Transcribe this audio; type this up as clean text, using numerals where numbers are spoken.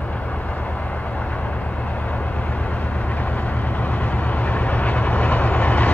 (no speech)